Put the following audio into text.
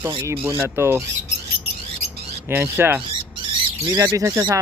Itong ibon na to. Yan siya. Hindi natin siya.